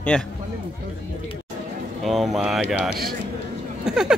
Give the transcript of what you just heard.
Yeah. Oh my gosh.